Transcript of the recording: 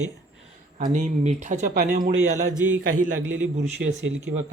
आणि मिठाच्या पाण्यामुळे याला जी काही लागलेली बुरशी असेल किंवा.